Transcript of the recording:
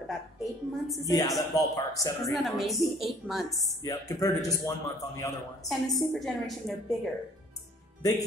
About 8 months, is it? Yeah, that ballpark, 7 or 8 Isn't that months. amazing? 8 months. Yeah, compared to just 1 month on the other ones. And the super generation, they're bigger. They